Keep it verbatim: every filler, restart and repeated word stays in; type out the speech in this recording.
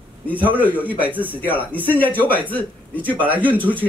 你差不多有一百只死掉了，你剩下九百只，你就把它运出去。